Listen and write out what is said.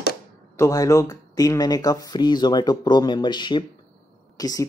तो भाई लोग, 3 महीने का free Zomato pro membership किसी।